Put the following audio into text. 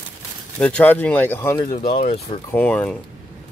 They're charging like hundreds of dollars for corn.